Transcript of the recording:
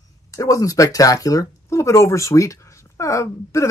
It wasn't spectacular, a little bit oversweet, a bit of